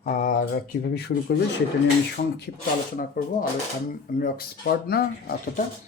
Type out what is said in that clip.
আর কীভাবে শুরু করবেন সেটা নিয়ে আমি সংক্ষিপ্ত আলোচনা করব। আমি এক্সপার্ট না এতটা।